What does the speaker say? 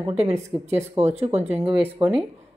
అనుకుంటే మీరు స్కిప్ చేసుకోవచ్చు. కొంచెం ఇంగు వేసుకొని.